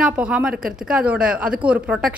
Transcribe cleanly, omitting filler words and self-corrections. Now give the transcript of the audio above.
போகாமல் இருக்கிறதுக்கு அதுக்கு ஒரு ப்ரொடெக்ஷன்.